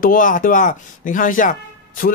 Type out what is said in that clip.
多啊，对吧？你看一下，除了。